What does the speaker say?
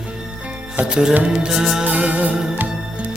Hatırımda.